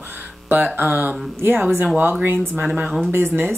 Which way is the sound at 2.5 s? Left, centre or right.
Right.